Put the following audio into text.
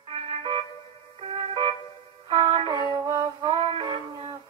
Ah, meu avô, minha.